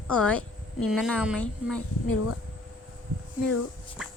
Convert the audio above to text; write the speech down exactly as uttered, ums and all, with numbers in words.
เอ้ยมีมะนาวไหมไม่ ไม่รู้อะ ไม่รู้